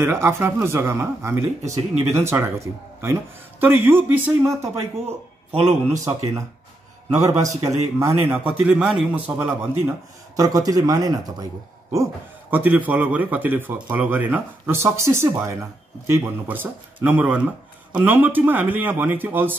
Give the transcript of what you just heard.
आफ्नो आफ्नो जग्गामा हामीले यसरी निवेदन चढाएको थियौँ, होइन? तर यो विषयमा तपाईँको फलो हुन सकेन, नगरवासीकाले मानेन। कतिले मान्यो, म सबैलाई भन्दिनँ, तर कतिले मानेन तपाईँको हो, कतिले फलो गर्यो, कतिले फलो गरेन र सक्सेस चाहिँ भएन, त्यही भन्नुपर्छ नम्बर वानमा। अब नम्बर टूमा हामीले यहाँ भनेको थियौँ।